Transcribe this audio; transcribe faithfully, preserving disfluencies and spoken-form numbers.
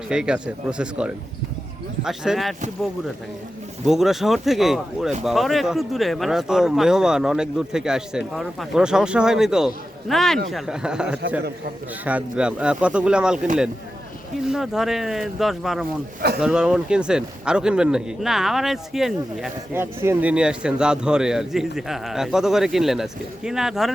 ঠিক আছে, প্রসেস করেন। আসছেন? আমি আসছি বগুড়া থেকে। বগুড়া শহর থেকে? ওরে বাবা, তো শহরে একটু দূরে, মানে আপনারা তো শহরের পাশে। মেহমান, অনেক দূর থেকে আসছেন। শহরের পাশে। কোনো সমস্যা হয়নি তো? না, ইনশাল্লাহ। আচ্ছা, সাত গ্রাম। আহ, কতগুলা মাল কিনলেন? কিন্ন ধরে দশ বারো মন। দশ বারো মন কিনছেন, আরো কিনবেন নাকি? না, আমার সিএনজি। এক সিএনজি নিয়ে আসছেন, যা ধরে আর কি। জি জি হ্যাঁ। আহ, কত করে কিনলেন আজকে? কিনা ধরেন।